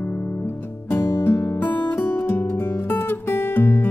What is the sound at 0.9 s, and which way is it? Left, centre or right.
Music, left.